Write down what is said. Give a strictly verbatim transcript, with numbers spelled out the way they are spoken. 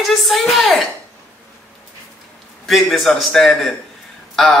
Just say that. Big misunderstanding. Uh,